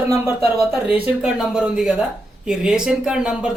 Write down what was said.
Number తర్వాత ration card number ఉంది కదా, ఈ ration card number.